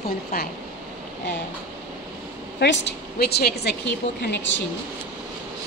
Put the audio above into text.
5. First, we check the cable connection.